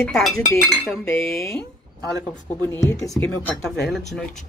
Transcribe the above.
Metade dele também. Olha como ficou bonito. Esse aqui é meu porta-vela de noite.